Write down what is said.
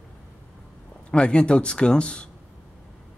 Vai vir até o descanso.